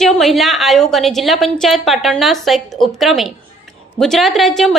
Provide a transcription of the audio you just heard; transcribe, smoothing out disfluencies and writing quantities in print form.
મહિલા આયોગ અને જિલ્લા પંચાયત પાટણના સંયુક્ત ઉપક્રમે ગુજરાત રાજ્ય.